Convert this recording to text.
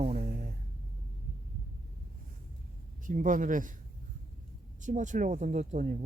나오네. 빈 바늘에 찌 맞추려고 던졌더니.